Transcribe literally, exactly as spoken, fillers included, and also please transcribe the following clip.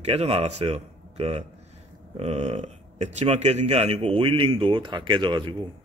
깨져 나갔어요. 그러니까 어, 엣지만 깨진 게 아니고 oiling도 다 깨져가지고.